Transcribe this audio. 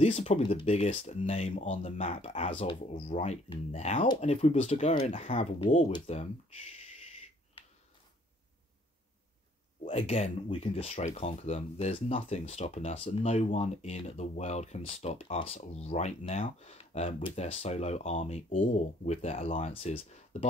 These are probably the biggest name on the map as of right now. And if we was to go and have war with them, again, we can just straight conquer them. There's nothing stopping us. No one in the world can stop us right now with their solo army or with their alliances. The